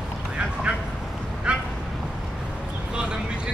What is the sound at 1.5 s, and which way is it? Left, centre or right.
Quack, centre.